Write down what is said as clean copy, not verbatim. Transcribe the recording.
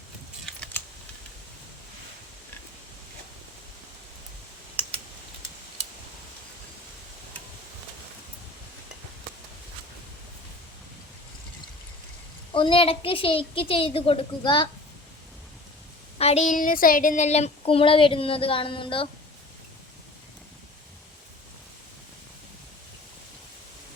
ഒന്ന് ഇടയ്ക്ക് ഷെയ്ക്ക് ചെയ്ത് കൊടുക്കുക. അടിയിൽ നിന്ന് സൈഡിൽ നിന്നെല്ലാം കുമിള വരുന്നത് കാണുന്നുണ്ടോ?